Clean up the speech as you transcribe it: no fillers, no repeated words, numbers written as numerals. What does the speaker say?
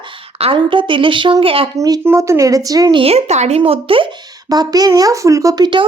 আলুটা তেলের সঙ্গে 1 মিনিট মতো নেড়েচেড়ে নিয়ে তারই মধ্যে ভাপিয়ে নেওয়া ফুলকপিটাও।